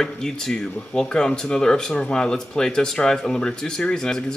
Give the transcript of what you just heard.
YouTube, welcome to another episode of my Let's Play Test Drive Unlimited 2 series, and as you can